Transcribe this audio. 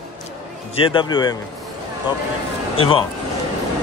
GWM. Top, né? E bom.